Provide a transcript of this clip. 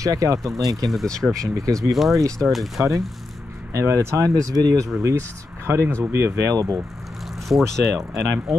Check out the link in the description because we've already started cutting, and by the time this video is released, cuttings will be available for sale. And I'm